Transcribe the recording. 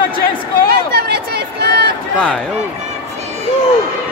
Francesco! Forza Francesco! Vai, oh.